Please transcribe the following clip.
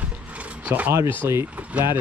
So obviously that